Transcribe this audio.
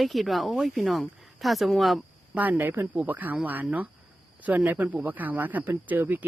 คิดว่าโอ้ยพี่น้อง ถ้าสมมติว่าบ้านใดเพิ่นปลูกบักขามหวานเนาะ ส่วนใดเพิ่นปลูกบักขามหวานคันเพิ่นเจอวิกฤต